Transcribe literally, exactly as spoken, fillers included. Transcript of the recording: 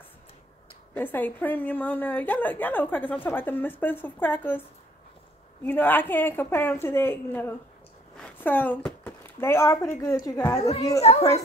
They say premium on there. Y'all know, y'all know crackers. I'm talking about them expensive crackers. You know, I can't compare them to that, you know. So, they are pretty good, you guys. If you're a person.